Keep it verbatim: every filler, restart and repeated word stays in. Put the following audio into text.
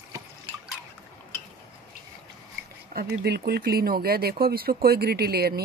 अभी बिल्कुल क्लीन हो गया। देखो अब इस पर कोई ग्रिटी लेयर नहीं।